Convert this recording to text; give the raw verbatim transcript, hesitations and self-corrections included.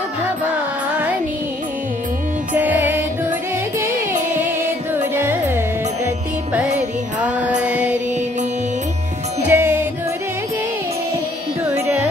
Bhavani, जय दुर्गे दुर्गति परिहारिणी, जय दुर्गे दुर्।